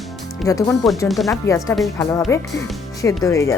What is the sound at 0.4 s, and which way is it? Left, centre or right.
Speech, centre.